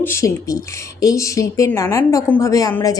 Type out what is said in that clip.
শিল্পী। এই শিল্পের নানান রকমভাবে আমরা।